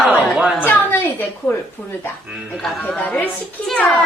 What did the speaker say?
叫는 이제 call 부르다. 그러니까 배달을 시키자.